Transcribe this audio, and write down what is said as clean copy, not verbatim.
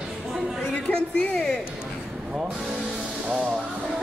You can't see it. Huh? Oh.